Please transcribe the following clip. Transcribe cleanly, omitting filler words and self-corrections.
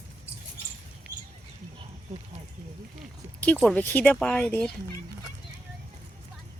কি করবে, খিদে পায় এদের।